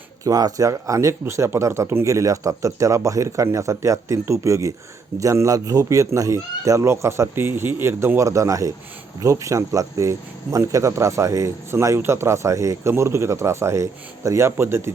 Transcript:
किंवा अशा अनेक दुसऱ्या पदार्थातून गेलेले असतात, तर त्याला बाहेर काढण्यासाठी अत्यंत उपयोगी. ज्यांना झोप येत नाही त्या लोकांसाठी ही एकदम वरदान आहे. झोप शांत लागते. मणक्याचा त्रास आहे, स्नायूचा त्रास आहे, कमरदुखीचा त्रास आहे, तर या पद्धतीची.